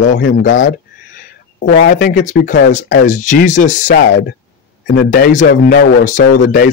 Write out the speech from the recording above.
Elohim God? Well, I think it's because, as Jesus said, in the days of Noah, so the days